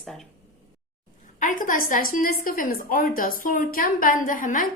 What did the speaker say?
Arkadaşlar, şimdi Nescafe'miz orada soğurken ben de hemen